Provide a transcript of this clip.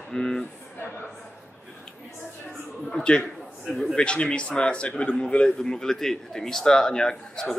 U většiny míst jsme vlastně jakoby domluvili ty místa a nějak jsme